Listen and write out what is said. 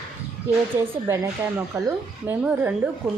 ఇవి వచ్చేసి బెండకాయ మొక్కలు. మేము రెండు.